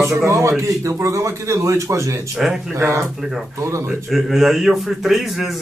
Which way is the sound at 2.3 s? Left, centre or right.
Centre.